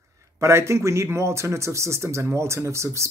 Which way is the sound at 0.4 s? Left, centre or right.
Right.